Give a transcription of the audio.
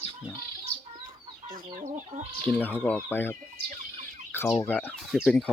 กินแล้วเขาก็ออกไปครับ เขาก็จะเป็นเขา